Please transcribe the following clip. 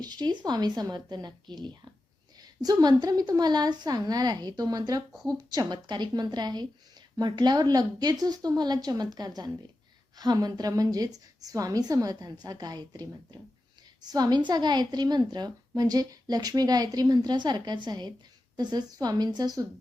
श्री स्वामी समर्थ नक्की लिहा. जो मंत्र मी तुम्हाला आज सांगणार आहे तो मंत्र खूप चमत्कारिक मंत्र आहे. म्हटल्यावर लगेचच तुम्हाला चमत्कार जाणवेल. हा मंत्र म्हणजेच स्वामी समर्थांचा गायत्री मंत्र. स्वामींचा गायत्री मंत्र म्हणजे लक्ष्मी गायत्री मंत्रासारखाच आहे. तसंच स्वामींचा सुद्धा.